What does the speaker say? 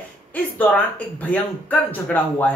इस दौरान एक भयंकर झगड़ा हुआ है।